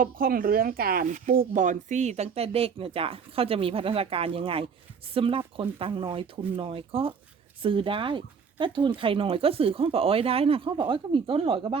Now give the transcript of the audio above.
ของเรื่องการปลูกบอนซี่ตั้งแต่เด็กเนี่ยจะเขาจะมีพัฒนาการยังไงสำหรับคนตังน้อยทุนน้อยก็ซื้อได้ถ้าทุนใครน้อยก็ซื้อของป้าอ้อยได้นะของป้าอ้อยก็มีต้น100 กว่าบาท